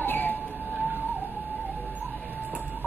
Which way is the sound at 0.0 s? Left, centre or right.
Left.